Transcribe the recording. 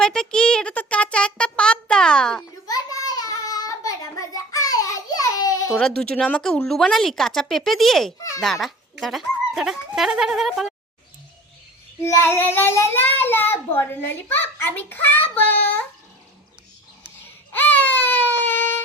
এটা কি? এটা তো কাঁচা একটা পাবদা। তোরা দুজন আমাকে উল্লু বানালি কাঁচা পেঁপে দিয়ে। দাঁড়া দাঁড়া দাঁড়া দাঁড়া দাঁড়া দাঁড়া, পালা। লা লা লা লা লা লা, বড় ললিপপ আমি খাবো।